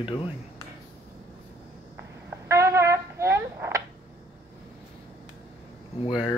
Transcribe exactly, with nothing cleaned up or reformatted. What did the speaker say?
You doing? I'm walking. Where?